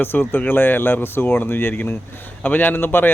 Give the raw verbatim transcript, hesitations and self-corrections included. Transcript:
സുഹൃത്തുക്കളെ, എല്ലാവർക്കും സുഖമാണെന്ന് വിചാരിക്കുന്നു. അപ്പോൾ ഞാനിന്ന് പറയാൻ